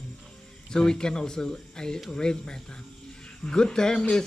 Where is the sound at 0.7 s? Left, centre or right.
Centre.